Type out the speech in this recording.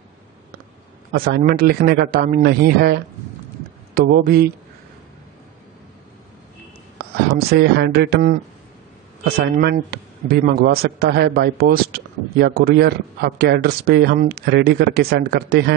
Assignment लिखने का time नहीं है तो वो भी हमसे hand written assignment भी मंगवा सकता है बाय पोस्ट या कुरियर, आपके एड्रेस पे हम रेडी करके सेंड करते हैं।